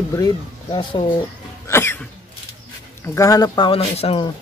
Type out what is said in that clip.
Breed. Kaso naghahanap pa ako ng isang